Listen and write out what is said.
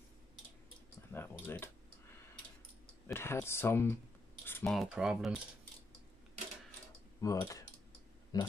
And that was it. It had some small problems, but nothing.